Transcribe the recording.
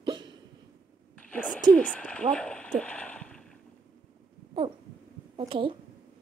It's too what the? Oh, okay.